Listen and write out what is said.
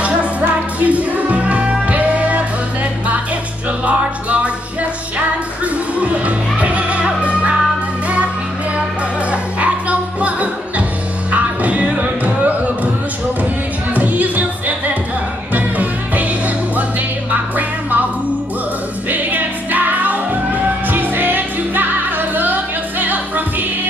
Just like you. Never let my extra large largesse shine through. Hair was brown and nappy, never had no fun. I hit under a bushel, which is easier said than done. Then one day my grandma, who was big and stout, she said, you gotta love yourself from here.